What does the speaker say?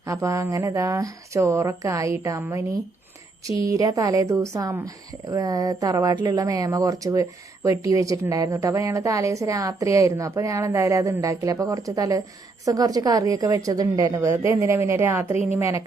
അപ്പോൾ അങ്ങനെ ഇതാ ചോറൊക്കെ ആയിട്ട് അമ്മ ഇനി ചീര തലേ ദിവസം തറവാട്ടിലുള്ള മേമ കുറച്ച് വെട്ടി വെച്ചിട്ടുണ്ടായിരുന്നു കേട്ടോ. അപ്പോൾ ഞങ്ങൾ തലേ ദിവസം രാത്രിയായിരുന്നു. അപ്പോൾ ഞങ്ങൾ എന്തായാലും അത് ഉണ്ടാക്കില്ല. അപ്പോൾ കുറച്ച് തലേ ദിവസം കുറച്ച് കറിയൊക്കെ വെച്ചതുണ്ടായിരുന്നു. വെറുതെ എന്തിനാ പിന്നെ രാത്രി ഇനി.